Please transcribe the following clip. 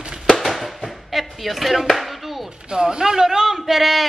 E Pio, stai rompendo tutto. Non lo rompere!